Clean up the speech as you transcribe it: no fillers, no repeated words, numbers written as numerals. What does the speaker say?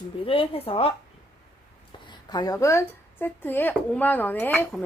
준비를 해서 가격은 세트에 5만원에 구매.